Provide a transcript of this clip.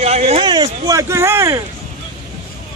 Good hands, boy, good hands.